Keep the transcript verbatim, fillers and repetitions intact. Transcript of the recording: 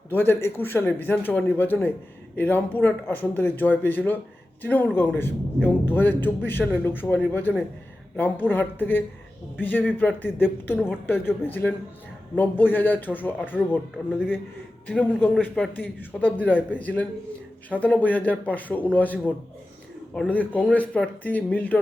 দু হাজার একুশ সালের বিধানসভা নির্বাচনে এই রামপুরহাট আসন থেকে জয় পেয়েছিল তৃণমূল কংগ্রেস এবং দু হাজার চব্বিশ সালের লোকসভা নির্বাচনে রামপুরহাট থেকে বিজেপি প্রার্থী দেবতনু ভট্টাচার্য পেয়েছিলেন নব্বই হাজার ছশো আঠেরো ভোট। অন্যদিকে তৃণমূল কংগ্রেস প্রার্থী শতাব্দী রায় পেয়েছিলেন সাতানব্বই হাজার পাঁচশো উনআশি ভোট। অন্যদিকে কংগ্রেস প্রার্থী মিল্টন।